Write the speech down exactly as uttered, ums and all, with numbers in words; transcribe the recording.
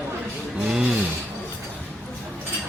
음.